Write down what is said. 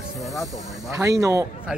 すめだなと思います。才能。